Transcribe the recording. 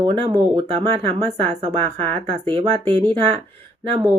Namo uttamadhammassa svākkhātasseva tenidha. Namo